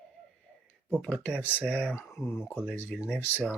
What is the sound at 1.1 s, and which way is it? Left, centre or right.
Speech, left.